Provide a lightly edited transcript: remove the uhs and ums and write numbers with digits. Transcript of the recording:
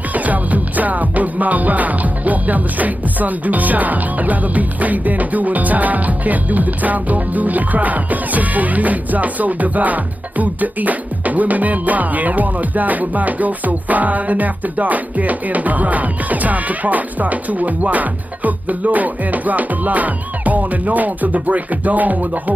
Travel through time with my rhyme. Walk down the street, the sun do shine. I'd rather be free than doing time. Can't do the time, don't do the crime. Simple needs are so divine. Food to eat, women and wine. I wanna dine with my girl so fine. Then after dark, get in the grind. Time to park, start to unwind. Hook the lure and drop the line. On and on till the break of dawn with a whole.